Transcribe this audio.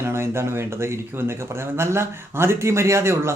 എന്താണ് വേണ്ടത്, ഇരിക്കുമെന്നൊക്കെ പറഞ്ഞാൽ നല്ല ആതിഥ്യ മര്യാദയുള്ള.